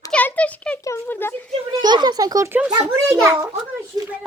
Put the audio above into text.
Keltoş Görkem burada. Görkem, sen korkuyor musun? Ya buraya gel. O da.